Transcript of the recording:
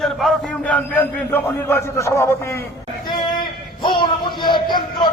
12টি union বিএনপির নবনির্বাচিত সভাপতি ভুল বুঝিয়ে কেন্দ্র।